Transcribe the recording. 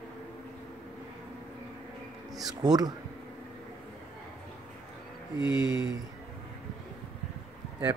Escuro. E é.